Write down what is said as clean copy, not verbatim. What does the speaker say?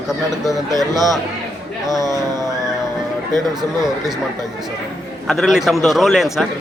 ಕರ್ನಾಟಕದಾದ್ಯಂತ ಎಲ್ಲ ಥಿಯೇಟರ್ಸಲ್ಲೂ ರಿಲೀಸ್ ಮಾಡ್ತಾ ಇದ್ದೀವಿ ಸರ್. ಅದರಲ್ಲಿ ತಮ್ಮದು ರೋಲ್ ಏನು ಸರ್?